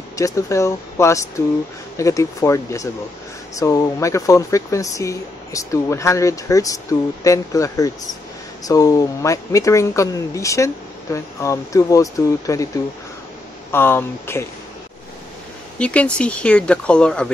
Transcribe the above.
Decibel plus to negative 4 decibel. So microphone frequency is to 100 Hz to 10 kilohertz. So my metering condition, 2 volts to 22 K. You can see here the color.